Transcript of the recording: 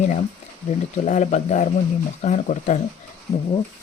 2 తులాల బంగారము నీ ముఖాన్ని కొడతాను. నువ్వు.